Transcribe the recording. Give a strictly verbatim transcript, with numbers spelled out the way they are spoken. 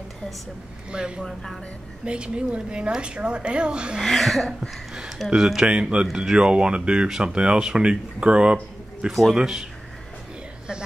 Scientist and learn more about it. Makes me want to be an astronaut now. Does it change? Did you all want to do something else when you grow up before Yeah. this? Yeah. But